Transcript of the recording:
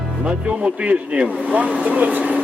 На цьому тижні.